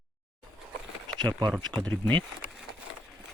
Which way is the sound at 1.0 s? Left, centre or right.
Right.